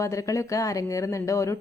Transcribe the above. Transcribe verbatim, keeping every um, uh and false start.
തിരുവാതിരക്കളിയൊക്കെ അരങ്ങേറുന്നുണ്ട്. ഓരോ.